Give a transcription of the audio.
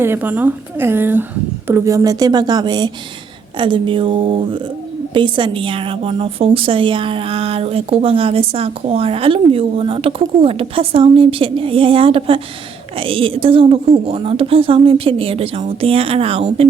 တယ်ပေါ့နော်အဲဘယ်လိုပြောမလဲသင့်ဘက်ကပဲအဲ့လိုမျိုးပေးဆက်နေရတာပေါ့နော်ဖုန်းဆက်ရတာတို့ကိုဘက်ကပဲစခေါ်ရတာအဲ့လိုမျိုးပေါ့နော်တခုခုကတစ်ဖက်စောင်းနေဖြစ်နေရာရာတစ်ဖက်အဲတစုံတစ်ခုပေါ့နော်တစ်ဖက်စောင်းနေဖြစ်နေတဲ့အတွက်ကြောင့်သင်ကအဲ့ဒါကို